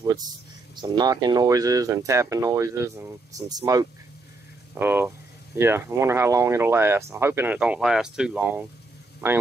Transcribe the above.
With some knocking noises and tapping noises and some smoke. Yeah, I wonder how long it'll last. I'm hoping it don't last too long. Mainly.